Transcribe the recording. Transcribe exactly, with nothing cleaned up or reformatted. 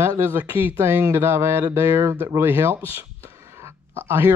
That is a key thing that I've added there that really helps. I hear